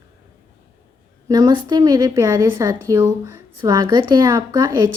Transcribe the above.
नमस्ते मेरे प्यारे साथियों, स्वागत है आपका।